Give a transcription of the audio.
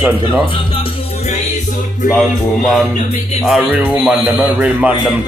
You know? Black woman, a real woman, them a real man, them.